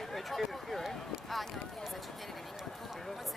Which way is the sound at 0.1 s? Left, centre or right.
Centre.